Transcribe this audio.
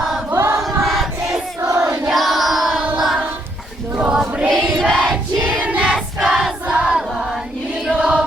Бо мати стояла, добрий вечір не сказала, ні.